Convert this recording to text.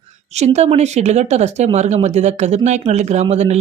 ಚಿಂತಾಮಣಿ ಶಿಡ್ಲಘಟ್ಟ ರಸ್ತೆ ಮಾರ್ಗ ಮಧ್ಯದ ಕದಿರ್ನಾಯಕನಹಳ್ಳಿ ಗ್ರಾಮದ.